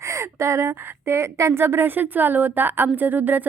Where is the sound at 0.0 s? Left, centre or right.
Right.